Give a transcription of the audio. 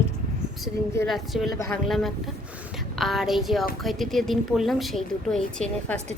সেদিনকে রাত্রিবেলা ভাঙলাম একটা, আর এই যে অক্ষয় তৃতীয়ার দিন পরলাম সেই দুটো এই চেনে ফার্স্টে।